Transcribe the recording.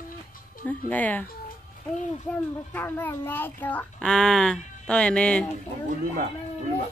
Hah, gaya. Ah, to'o ne'e.